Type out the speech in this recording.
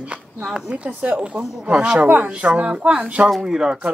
Nabita se ubwo ngubwo nakwanze, nakwanze. Shahu, wirakara.